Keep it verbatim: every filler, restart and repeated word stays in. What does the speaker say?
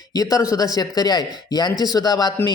इतर सुद्धा शेतकरी आहे, यांची सुद्धा बातमी.